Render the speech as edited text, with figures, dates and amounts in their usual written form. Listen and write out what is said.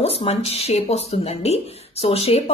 మంచి షేప్ వస్తుందండి. So shape.